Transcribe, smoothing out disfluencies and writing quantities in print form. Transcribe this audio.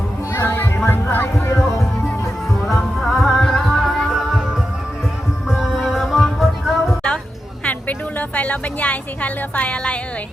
ให้มันไหลลงสู่ลำธารา เมื่อมองบนเขา แล้วหันไปดูเรือไฟแล้วบรรยายสิคะเรือไฟอะไรเอ่ย